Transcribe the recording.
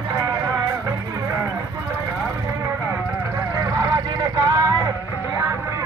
बाबा जी ने कहा है कि आप।